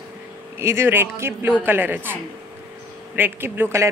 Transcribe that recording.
ఇది రెడ్కి blue colour వచ్చింది. రెడ్కి blue colour.